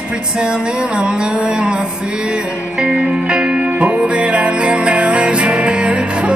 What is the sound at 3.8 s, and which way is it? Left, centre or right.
Music, right.